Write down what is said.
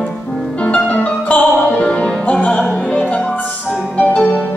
Quand banales концы.